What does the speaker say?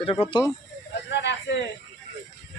এটা কত?